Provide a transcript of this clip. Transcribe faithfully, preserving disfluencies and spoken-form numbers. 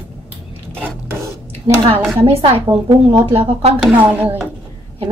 เนี่ยค่ะเราจะไม่ใส่ผงปรุงรสแล้วก็ก้อนคนอร์เลย